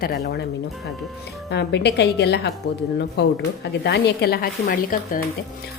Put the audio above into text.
ಹಾಕ್ತಾರಲ್ಲ ಒಣ ಮೀನು, ಹಾಗೆ ಬೆಂಡೆಕಾಯಿಗೆಲ್ಲ ಹಾಕ್ಬೋದು ಇದನ್ನು ಪೌಡ್ರು. ಹಾಗೆ ಧಾನ್ಯಕ್ಕೆಲ್ಲ ಹಾಕಿ ಮಾಡ್ಲಿಕ್ಕೆ ಆಗ್ತದಂತೆ.